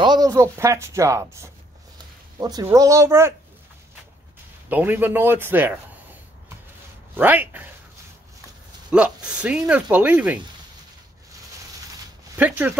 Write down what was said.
All those little patch jobs. Once you roll over it, don't even know it's there. Right? Look, seeing is believing. Pictures